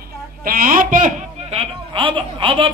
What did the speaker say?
तो आप अब।